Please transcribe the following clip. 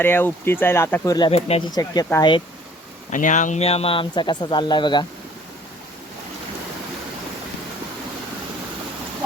अरे उपटी चाल, आता कुर्ल्या भेटण्याची शक्यता आहे. आणि हा उम्यामा आमचा कसा चाललाय बघा.